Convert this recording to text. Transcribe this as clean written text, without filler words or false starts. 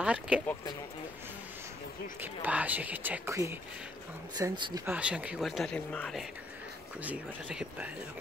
Barche. Che pace che c'è qui, ha un senso di pace anche guardare il mare così, guardate che bello.